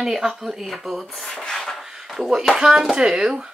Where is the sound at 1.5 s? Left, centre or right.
Centre.